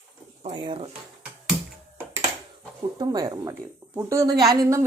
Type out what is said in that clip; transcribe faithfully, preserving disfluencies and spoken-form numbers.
പയറ്, പുട്ടും പയറും മതി. പുട്ട് തിന്ന് ഞാനിന്നും.